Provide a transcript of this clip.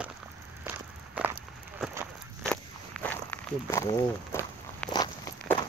Good boy.